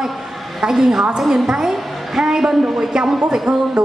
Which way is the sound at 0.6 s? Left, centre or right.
Centre.